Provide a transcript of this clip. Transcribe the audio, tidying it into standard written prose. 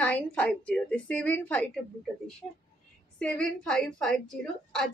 950-তে। 75টা ব্লুটা দিস, হ্যাঁ, 7550। আজ।